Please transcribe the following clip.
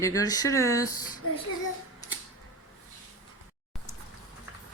Görüşürüz. Görüşürüz.